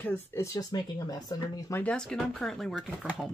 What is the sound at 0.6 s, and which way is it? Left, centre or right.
Speech, left.